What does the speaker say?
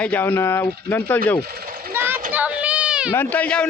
नाही जाऊ ना, नंतर जाऊ, नंतर जाऊ.